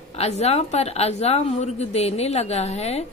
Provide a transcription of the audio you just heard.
अज़ां पर अज़ां मुर्ग देने लगा है।